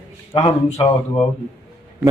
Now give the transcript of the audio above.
Kaham bsa o duba.